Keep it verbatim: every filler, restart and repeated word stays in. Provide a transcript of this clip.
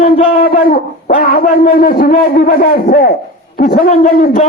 আবার আবার ময়মনসিংহ বিভাগে আসছে, কিশোরগঞ্জ।